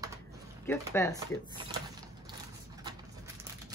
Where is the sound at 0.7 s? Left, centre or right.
Centre.